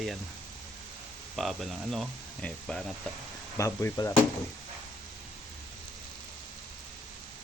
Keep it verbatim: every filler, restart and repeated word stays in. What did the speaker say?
Ayan. Paa ba ng ano? Eh, parang ta- baboy pala, baboy.